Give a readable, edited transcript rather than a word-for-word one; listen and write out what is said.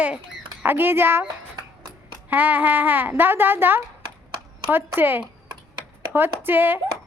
এগিয়ে যাও। হ্যাঁ হ্যাঁ হ্যাঁ, দাও দাও দাও, হচ্ছে হচ্ছে।